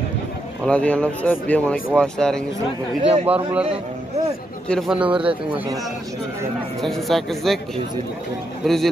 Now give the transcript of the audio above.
Oladiganlar bo'lsa, bemalol olishlaringiz mumkin. Uyda ham bormi bulardan? Telefon nomerini ayting bo'lsa. 88lik 154.